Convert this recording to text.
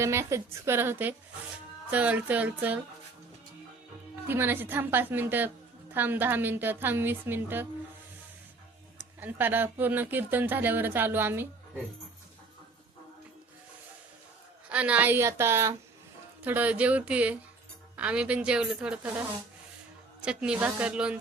Message करत होते, चल चल चल. ती म्हणायची थांब 5 मिनटं, थांब 10 मिनटं, थांब 20 मिनटं. आणि पारा पूर्ण कीर्तन झाल्यावरच आलो आम्ही. आणि आई आता थोडं जेवतीये, आम्ही पण जेवलो थोडं थोडं, चटणी भाकर लोणचं.